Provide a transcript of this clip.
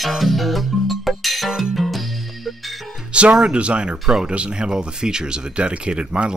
Xara Designer Pro doesn't have all the features of a dedicated modeling